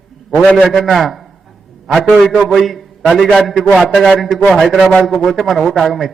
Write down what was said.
ఒకళ్ళు ఎటన్నా అటో ఇటో పోయి తల్లిగారింటికో అత్తగారింటికో హైదరాబాద్కో పోతే మన ఓటు ఆగమైతుంది.